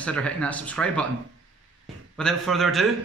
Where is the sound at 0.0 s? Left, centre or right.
Centre.